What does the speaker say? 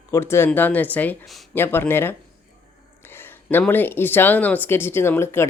കൊടുത്തത് എന്താണെന്ന് വെച്ചാൽ ഞാൻ പറഞ്ഞുതരാം. നമ്മൾ ഇശാ നമസ്കരിച്ചിട്ട് നമ്മൾ.